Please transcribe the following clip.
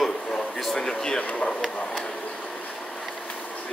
Без фанерки.